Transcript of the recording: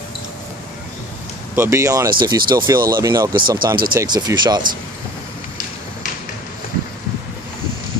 But be honest, if you still feel it, let me know, because sometimes it takes a few shots.